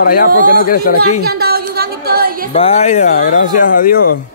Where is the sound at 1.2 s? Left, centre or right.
Right.